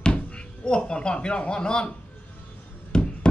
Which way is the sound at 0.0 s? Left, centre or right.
Left.